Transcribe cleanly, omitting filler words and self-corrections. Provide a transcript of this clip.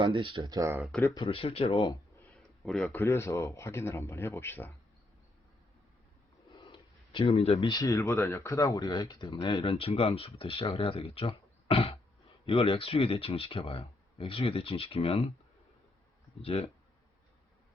안 되시죠? 자, 그래프를 실제로 우리가 그려서 확인을 한번 해봅시다. 지금 이제 밑이 1보다 이제 크다고 우리가 했기 때문에 이런 증가함수부터 시작을 해야 되겠죠? 이걸 x축에 대칭시켜 봐요. x축에 대칭시키면 이제